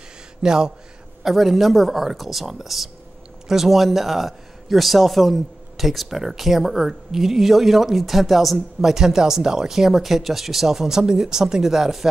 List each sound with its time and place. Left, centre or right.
0.4 s speech: centre
1.2 s a man's voice: centre